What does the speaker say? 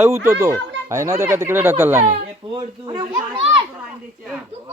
होतो तो आहे ना, त्याका तिकडे ढकलला नाही.